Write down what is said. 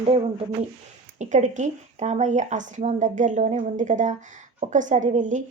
ఉంటుంది. ఇక్కడికి రామయ్య ఆశ్రమం దగ్గరలోనే ఉంది కదా, ఒక్కసారి వెళ్ళి.